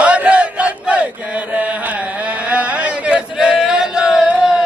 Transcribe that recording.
रंग।